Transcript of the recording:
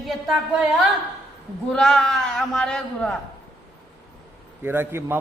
তাকয়া ঘোরা আমারে ঘোরা। এরা কি?